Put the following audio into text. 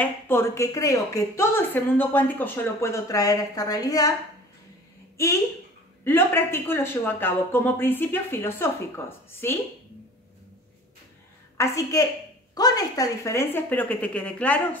Porque creo que todo ese mundo cuántico yo lo puedo traer a esta realidad y lo practico y lo llevo a cabo como principios filosóficos, ¿sí? Así que con esta diferencia espero que te quede claro.